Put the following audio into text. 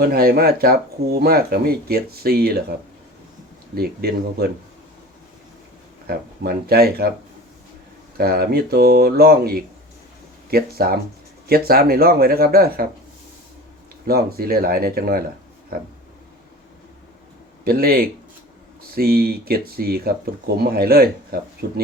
พิ่นให้มาจับคู่มากก็มี74แหละครับ เลขเด่นของเพิ่น ครับมั่นใจครับ ก็มีตัวร่องอีก73 73นี่ร่องไว้นะครับเด้อครับ ร่องสีหลายๆในจังน้อยล่ะครับ เป็นเลข474ครับเพิ่นกลมมาให้เลยครับชุดนี้